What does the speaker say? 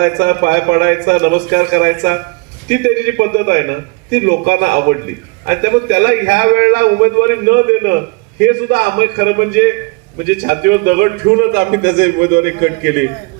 करायचा, पाय पडायचा, नमस्कार करायचा, ती त्याची जी पद्धत आहे ना, ती लोकांना आवडली. आणि त्यामुळे त्याला ह्या वेळेला उमेदवारी न देणं हे सुद्धा आम्ही खरं म्हणजे म्हणजे छातीवर दगड ठेवूनच आम्ही त्याची उमेदवारी कट केली.